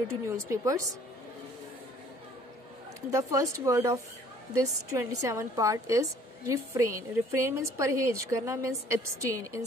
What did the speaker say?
To newspapers. The first word of this 27 part is refrain. Refrain means परहेज करना, means abstain. In